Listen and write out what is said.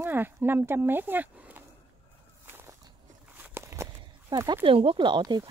500 m nha. Và cách đường quốc lộ thì